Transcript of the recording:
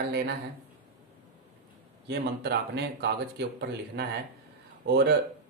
लेना है, ये मंत्र आपने कागज के ऊपर लिखना है और।